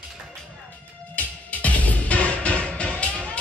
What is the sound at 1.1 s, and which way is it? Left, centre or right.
Music, left.